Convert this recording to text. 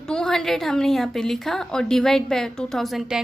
200 हमने यहाँ पे लिखा और डिवाइड बाय 2010।